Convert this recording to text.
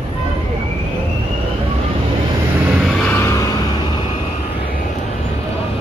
(no speech)